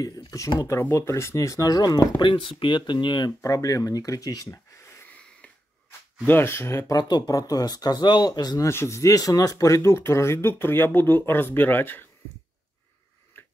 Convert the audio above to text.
Почему-то работали с ней с ножом, но в принципе это не проблема, не критично. Дальше про то я сказал. Значит, здесь у нас по редуктору. Редуктор я буду разбирать.